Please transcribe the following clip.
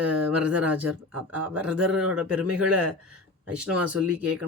வரதராஜர், வரதரோட பெருமைகளை வைஷ்ணவா சொல்லி கேட்கணும்.